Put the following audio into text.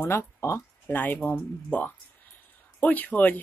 A live-omba. Úgyhogy.